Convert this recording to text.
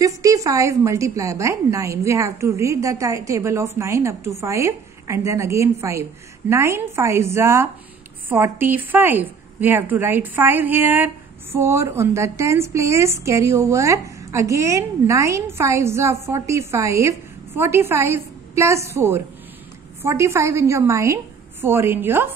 55 multiply by 9. We have to read the table of 9 up to 5 and then again 5. 9 fives are 45. We have to write 5 here, 4 on the tens place, carry over. Again 9 fives are 45. 45 plus 4. 45 in your mind, 4 in your